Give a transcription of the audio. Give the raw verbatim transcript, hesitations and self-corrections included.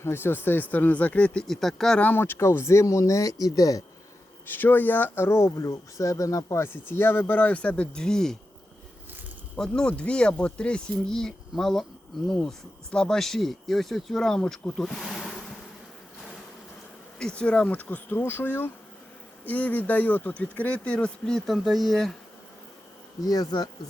Ось ось з цієї сторони закритий. І така рамочка в зиму не йде. Що я роблю в себе на пасіці? Я вибираю в себе дві. Одну, дві або три сім'ї мало, ну, слабаші. І ось оцю рамочку тут. І цю рамочку струшую. І віддаю тут відкритий розплід, там дає. Є за,